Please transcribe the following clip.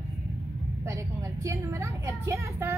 Pero con el chino, mira, el chino está.